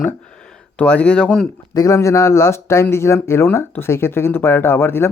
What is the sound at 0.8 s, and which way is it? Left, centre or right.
Speech, left.